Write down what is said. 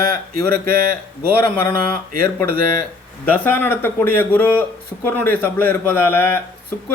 இவருக்கு கோர மரணம் ஏற்படுது. தசா நடத்தக்கூடிய குரு சுக்கிரனுடைய சப்ல இருப்பதால் சுக்கிர.